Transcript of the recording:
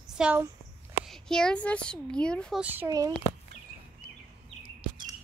So here's this beautiful stream.